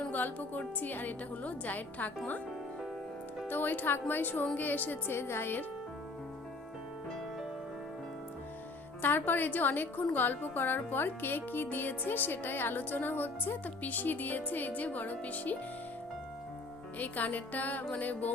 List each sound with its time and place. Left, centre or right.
0.1 s a woman's voice: left
3.4 s a woman's voice: left
9.0 s a woman's voice: left
17.0 s a woman's voice: left